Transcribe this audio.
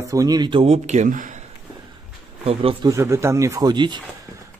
Zasłonili to łupkiem. Po prostu, żeby tam nie wchodzić.